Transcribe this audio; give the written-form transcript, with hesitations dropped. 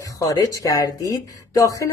خارج کردید، داخل.